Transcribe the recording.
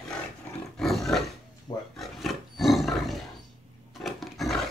What?